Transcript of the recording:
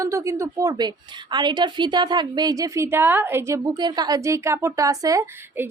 কিন্তু পড়বে। আর এটার ফিতা থাকবে, এই যে ফিতা, এই যে বুকের যেই কাপড়টা আছে, এই।